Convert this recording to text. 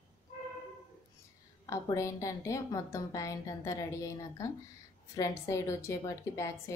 అప్పుడు ఏంటంటే మొత్తం ప్యాంట్ అంతా రెడీ అయినాక ఫ్రంట్ సైడ్ వచ్చేపాటికి బ్యాక్ సైడ్.